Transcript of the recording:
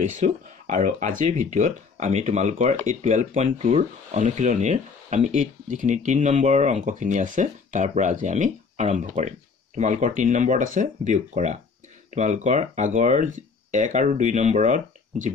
কৰিছোঁ আৰু আজিৰ ভিডিঅ'ত আমি তোমালোকৰ এই 12.2ৰ অনুশীলনীৰ আমি এই যিখিনি 3 নম্বৰৰ অংকখিনি আছে, তাৰ পৰা আজি আমি আৰম্ভ কৰিম। তোমালোকৰ 3 নম্বৰত আছে বিয়োগ কৰা। তোমালোকৰ আগৰ 1 আৰু 2 নম্বৰত।